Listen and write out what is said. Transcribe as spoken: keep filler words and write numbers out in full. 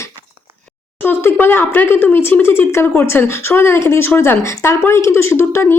স্বস্তিক বলে, আপনারা কিন্তু মিছি মিছি চিৎকার করছেন, সরে যান এখান থেকে, সরে যান। তারপরেই কিন্তু সিঁদুরটা নিয়ে।